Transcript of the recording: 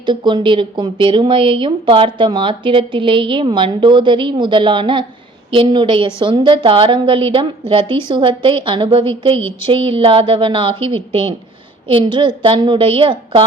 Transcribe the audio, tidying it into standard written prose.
கொண்டிருக்கும் பெருமையையும் பார்த்த மாத்திரத்திலேயே மண்டோதரி முதலான என்னுடைய சொந்த தாரங்களிடம் ரதி சுகத்தை அனுபவிக்க இச்சையில்லாதவனாகிவிட்டேன் என்று தன்னுடைய.